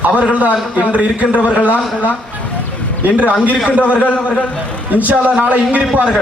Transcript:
அவர்கள்தான் இன்று இருக்கின்றவர்கள் தான், இன்று அங்கிருக்கின்றவர்கள் இன்ஷா அல்லாஹ் நாளை இங்கிருப்பார்கள்.